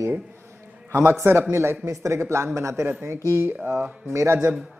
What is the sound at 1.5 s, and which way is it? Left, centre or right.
Speech, right.